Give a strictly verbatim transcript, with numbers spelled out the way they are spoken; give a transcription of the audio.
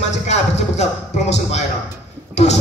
मान्छे कहाँ पुग्छ पुग्छ प्रमोसन भएर। त्यो।